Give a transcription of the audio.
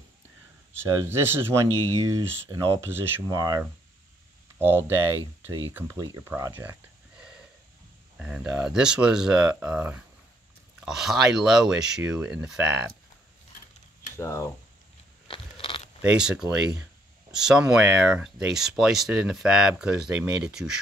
So this is when you use an all position wire all day till you complete your project. And this was a high-low issue in the fab. So basically, somewhere they spliced it in the fab because they made it too short.